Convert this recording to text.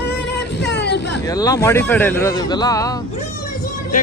ಎಲ್ಲ ಮಾಡಿಫೈಡ್ ಇರೋದು ಇದೆಲ್ಲ.